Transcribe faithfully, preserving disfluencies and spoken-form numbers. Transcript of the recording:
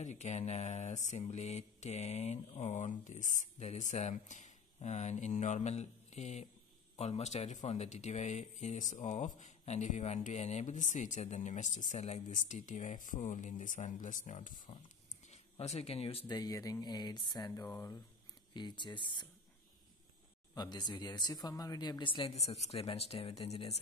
You can uh, simply turn on this. There is um, uh, in normally almost every phone the T T Y is off, and if you want to enable this feature, then you must select this T T Y full in this OnePlus Nord phone. Also, you can use the hearing aids and all features of this video. See for more video updates like this, subscribe and stay with Engineers.